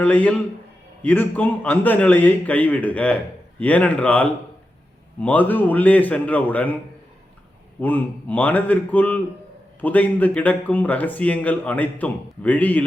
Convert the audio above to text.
நிலையில் இருக்கும் அந்த நிலையை கைவிடுக. ஏனென்றால் மது உள்ளே சென்றவுடன் உன் மனதிற்குள் புதைந்து கிடக்கும் ரகசியங்கள் அனைத்தும் வெளியிலே.